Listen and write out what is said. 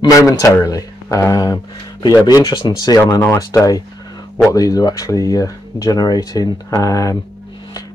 Momentarily. But yeah, it'd be interesting to see on a nice day what these are actually generating.